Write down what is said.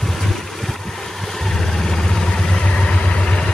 (no speech)